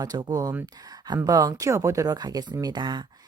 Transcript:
조금 한번 키워보도록 하겠습니다.